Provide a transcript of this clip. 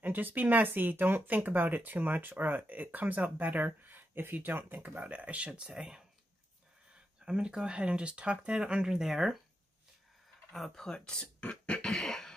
And just be messy. Don't think about it too much, or it comes out better if you don't think about it, I should say. I'm going to go ahead and just tuck that under there. I'll put